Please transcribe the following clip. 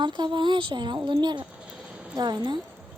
Arka falan her şey aynı. Aldığım yer de aynı.